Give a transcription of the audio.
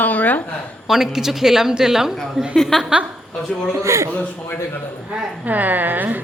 আমরা অনেক কিছু খেলাম টেলাম। সবচেয়ে বড় কথা, ভালো সময়টা কাটালাম। হ্যাঁ।